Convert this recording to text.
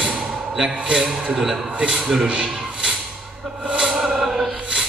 La quête de la technologie.